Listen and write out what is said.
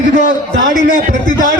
ఇదిగో దాడినే ప్రతి దాడి.